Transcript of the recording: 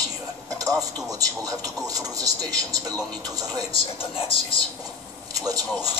Here, and afterwards you will have to go through the stations belonging to the Reds and the Nazis. Let's move.